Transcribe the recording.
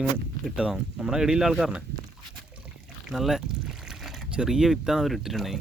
ഇട്ടതാണ്. നമ്മുടെ ഇടയിലെ ആൾക്കാരനെ നല്ല ചെറിയ വിത്താണ് അവർ ഇട്ടിട്ടുണ്ടായി.